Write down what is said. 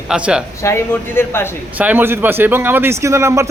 আচ্ছা, শাহী মসজিদের পাশে। শাহী মসজিদ পাশে। এবং আমাদের স্ক্রিনের নাম্বার।